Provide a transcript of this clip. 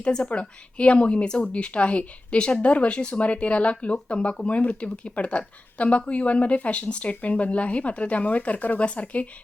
जपणं हे या मोहिमेचं उद्दिष्ट आहे. देशात दरवर्षी सुमारे 13 लाख लोक तंबाखूमुळे मृत्युमुखी पडतात. तंबाखू युवांमध्ये फॅशन स्टेटमेंट बनलं आहे, मात्र त्यामुळे कर्करोगासारखे.